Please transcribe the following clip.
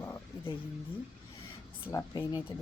ఇదయ్యింది. అసలు ఆ పెయిన్ అయితే.